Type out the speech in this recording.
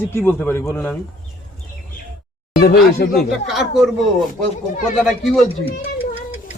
কি বলতে পারি বলুন আমি? ভাই এইসব নিয়ে কার করবো? কথাটা কি বলছি?